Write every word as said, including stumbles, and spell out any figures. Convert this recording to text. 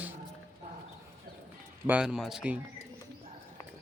બારમાસી.